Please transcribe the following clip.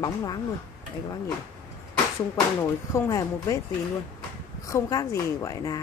Bóng loáng luôn. Đây các bác nhìn, xung quanh nồi không hề một vết gì luôn, không khác gì gọi là.